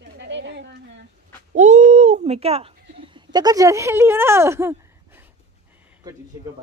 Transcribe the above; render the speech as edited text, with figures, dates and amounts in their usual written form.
U mấy cả. Chắc có trở nên liu đâu.